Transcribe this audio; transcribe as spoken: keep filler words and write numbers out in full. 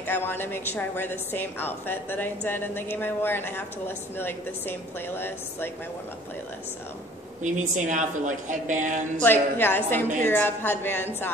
I want to make sure I wear the same outfit that I did in the game I wore, and I have to listen to like the same playlist, like my warm-up playlist. So. What do you mean same outfit, like headbands? Like, yeah, same pre-rep, headband, socks.